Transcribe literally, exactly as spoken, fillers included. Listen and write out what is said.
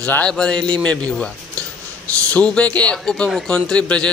रायबरेली में भी हुआ। सूबे के उप मुख्यमंत्री ब्रजेश।